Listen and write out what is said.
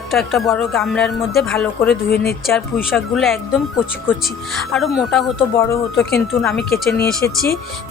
একটা বড় গামলার মধ্যে ভালো করে ধুয়ে নিচ্ছি। আর পুঁই শাকগুলো একদম কচি কচি, আরও মোটা হতো বড় হতো, কিন্তু আমি কেটে নিয়ে এসেছি।